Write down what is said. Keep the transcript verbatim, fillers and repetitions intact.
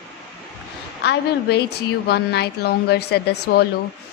I will wait you one night longer, said the swallow.